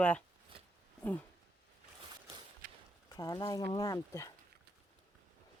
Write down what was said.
ว่า ขาลายงามๆจ้ะ